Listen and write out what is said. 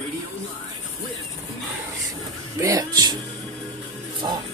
Bitch. Fuck.